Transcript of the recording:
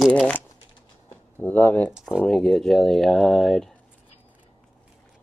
Yeah. Love it when we get jelly-eyed.